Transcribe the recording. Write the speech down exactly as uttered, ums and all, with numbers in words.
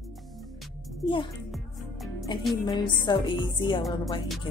Yeah. And he moves so easy. I love the way he can.